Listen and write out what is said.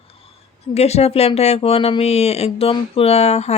গ্যাসের ফ্লেমটা এখন আমি একদম পুরা হাই।